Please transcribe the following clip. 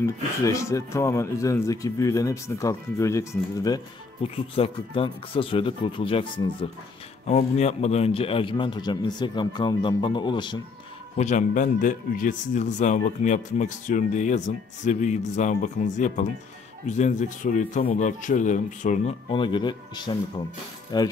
Günlük bir süreçte tamamen üzerinizdeki büyülerin hepsini kalktığını göreceksinizdir ve bu tutsaklıktan kısa sürede kurtulacaksınızdır. Ama bunu yapmadan önce Ercüment Hocam Instagram kanalından bana ulaşın. Hocam ben de ücretsiz yıldızname bakımı yaptırmak istiyorum diye yazın. Size bir yıldızname bakımınızı yapalım. Üzerinizdeki soruyu tam olarak çözelim sorunu, ona göre işlem yapalım.